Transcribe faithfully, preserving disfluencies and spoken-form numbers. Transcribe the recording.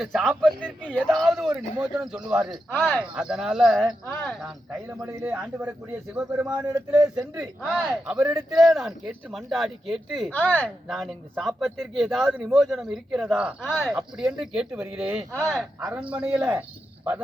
சாபத்திற்கு ஏதாவது ஒரு நிமோச்சனம் சொல்லுவாரு. அதனால நான் கைலமலையிலே ஆண்டு வரக்கூடிய சிவபெருமானிடத்திலே சென்று அவரிடத்திலே நான் கேட்டு மண்டாடி கேட்டு நான் இந்த சாபத்திற்கு ஏதாவது நிமோச்சனம் இருக்கிறதா அப்படி என்று கேட்டு வருகிறேன். அரண்மனையில.